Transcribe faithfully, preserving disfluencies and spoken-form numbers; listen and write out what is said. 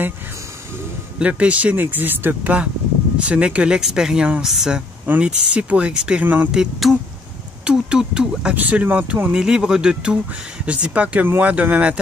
Le péché n'existe pas. Ce n'est que l'expérience. On est ici pour expérimenter tout, tout, tout, tout, absolument tout. On est libre de tout. Je dis pas que moi, demain matin,